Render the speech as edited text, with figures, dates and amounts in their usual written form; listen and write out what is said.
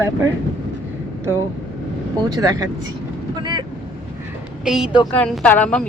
ব্যাপার, তো পৌঁছে দেখাচ্ছি। এই দোকান তারামা।